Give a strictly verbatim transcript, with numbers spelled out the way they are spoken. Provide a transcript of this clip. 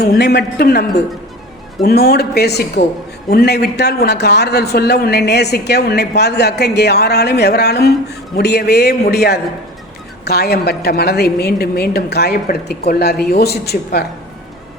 உன்னை மட்டும் நம்பு, உன்னோடு பேசிக்கோ. உன்னை விட்டால் உனக்கு ஆறுதல் சொல்ல, உன்னை நேசிக்க, உன்னை பாதுகாக்க இங்கே யாராலும் எவராலும் முடியவே முடியாது. காயம்பட்ட மனதை மீண்டும் மீண்டும் காயப்படுத்தி கொள்ளாது. யோசிச்சுப்பார்.